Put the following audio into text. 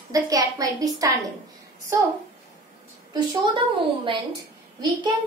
The cat might be standing. So, to show the movement, we can